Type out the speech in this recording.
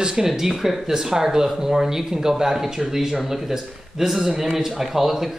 Just going to decrypt this hieroglyph more, and you can go back at your leisure and look at this. This is an image, I call it the